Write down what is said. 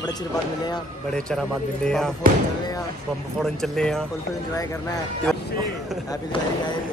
बड़े चिर बाद मिले हैं। बड़े चिरा बाद मिले हैं। बम फोड़न चले हैं। बम फोड़न चले हैं। Full full enjoy करना है। Happy Diwali guys.